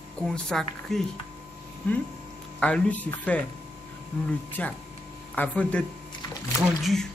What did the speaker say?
Consacré à Lucifer, le diable, avant d'être vendu.